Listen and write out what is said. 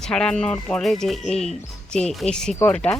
ছাড়ানোর পরে যে এই শিকড়টা।